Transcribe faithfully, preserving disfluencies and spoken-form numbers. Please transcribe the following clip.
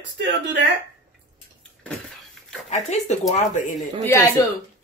Still do that. I taste the guava in it. Yeah, I do.